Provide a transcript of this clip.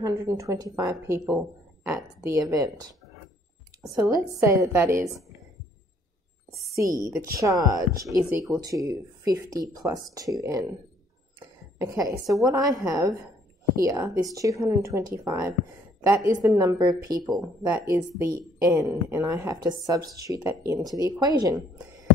225 people at the event. So let's say that that is C, the charge is equal to 50 plus 2n. Okay, so what I have here, this 225, that is the number of people, that is the N, and I have to substitute that into the equation.